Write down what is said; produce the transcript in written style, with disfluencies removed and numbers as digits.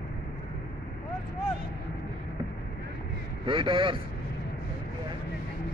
8 overs.